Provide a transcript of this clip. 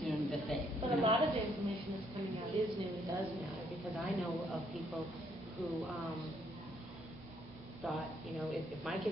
The thing. But a lot of the information that's coming out is new and does matter, because I know of people who thought, you know, if my kid